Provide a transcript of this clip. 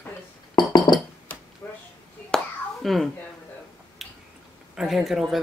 I can't get over